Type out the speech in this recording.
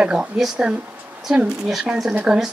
Jestem tym mieszkańcem tego miasta,